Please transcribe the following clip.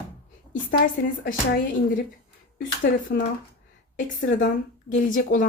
İsterseniz aşağıya indirip üst tarafına ekstradan gelecek olan